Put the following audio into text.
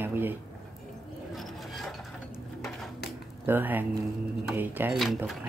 Quý vị. Lửa than thì cháy liên tục.